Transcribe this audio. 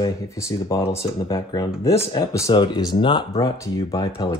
If you see the bottle sit in the background, this episode is not brought to you by Pelican.